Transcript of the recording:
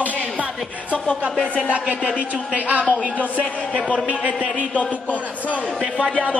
Madre, son pocas veces las que te he dicho un te amo y yo sé que por mí he herido tu corazón. Te he fallado.